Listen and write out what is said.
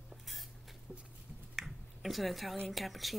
It's an Italian cappuccino.